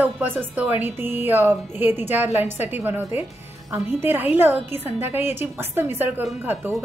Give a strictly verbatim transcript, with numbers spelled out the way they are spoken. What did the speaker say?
उपवास असतो आणि ती हे तिच्या लंचसाठी बनवते. आम्ही ते राहिलं की संध्याकाळी याची मस्त मिसळ करून खातो.